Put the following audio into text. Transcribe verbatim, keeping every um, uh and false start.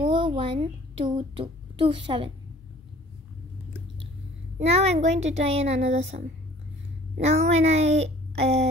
Four one two two two seven. Now I'm going to try in another sum. Now when I uh,